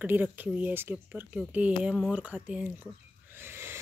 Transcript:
लकड़ी रखी हुई है इसके ऊपर, क्योंकि ये मोर खाते हैं इनको।